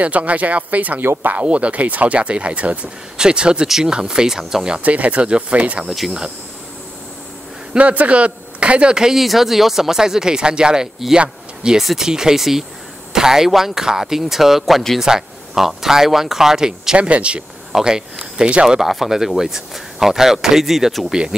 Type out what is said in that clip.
的状态下，要非常有把握的可以操驾这一台车子，所以车子均衡非常重要，这一台车子就非常的均衡。那这个开这个 KZ 车子有什么赛事可以参加嘞？一样也是 TKC 台湾卡丁车冠军赛啊，台湾 Karting Championship。OK，等一下我会把它放在这个位置。好，它有 KZ 的组别。你。